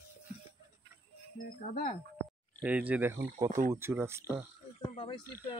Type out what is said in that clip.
এই যে দেখুন কত উঁচু রাস্তা।